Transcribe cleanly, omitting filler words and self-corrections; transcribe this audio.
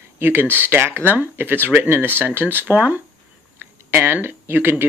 You can stack them if it's written in a sentence form, and you can do